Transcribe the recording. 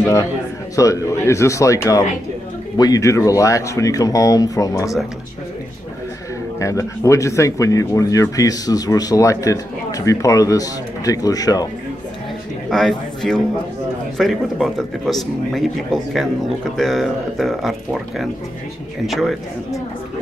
So is this like what you do to relax when you come home from? Exactly. And what did you think when your pieces were selected to be part of this particular show? I feel very good about that because many people can look at the artwork and enjoy it. And